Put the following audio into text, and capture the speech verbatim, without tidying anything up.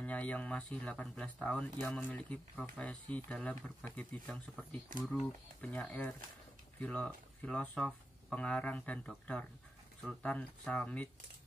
Yang masih delapan belas tahun, ia memiliki profesi dalam berbagai bidang seperti guru, penyair, filo, filosof, pengarang, dan dokter. Sultan Samit.